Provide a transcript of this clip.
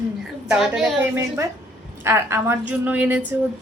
দাও এটা দেখাই আমি একবার। আর আমার জন্য এনেছে।